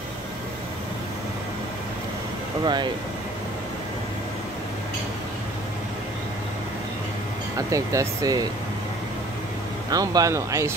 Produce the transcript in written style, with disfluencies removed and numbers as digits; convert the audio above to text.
All right. I think that's it. I don't buy no ice.